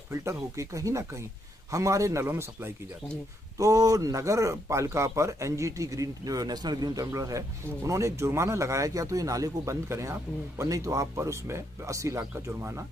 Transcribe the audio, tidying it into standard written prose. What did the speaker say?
Filter होके कहीं ना कहीं हमारे नलों में सप्लाई की जाती है। तो नगर पालिका पर NGT national green tribunal है, उन्होंने एक जुर्माना लगाया कि या तो ये नाले को बंद करें आप, और नहीं तो आप पर उसमें 80 लाख का जुर्माना।